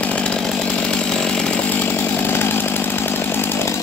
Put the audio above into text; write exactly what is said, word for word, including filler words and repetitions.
(no speech)